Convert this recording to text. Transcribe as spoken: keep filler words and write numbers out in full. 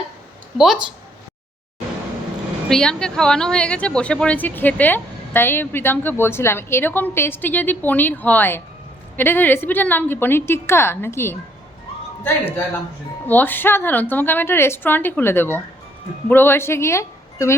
বোঝ। প্রিয়ানকে খাওয়ানো হয়ে গেছে, বসে পড়েছি খেতে। তাই প্রীতমকে বলছিলাম এরকম টেস্টি যদি পনির হয়, এটা রেসিপিটার নাম কি, পনির টিক্কা নাকি? অসাধারণ। তোমাকে আমি একটা রেস্টুরেন্টই খুলে দেবো বুড়ো বয়সে গিয়ে। তুমি।